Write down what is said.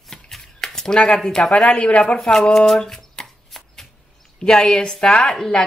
Una cartita para Libra, por favor. Y ahí está la